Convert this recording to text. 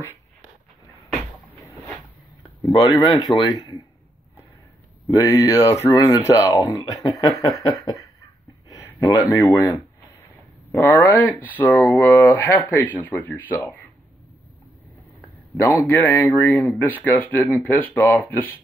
But eventually, they threw in the towel and let me win. All right, so have patience with yourself. Don't get angry and disgusted and pissed off. Just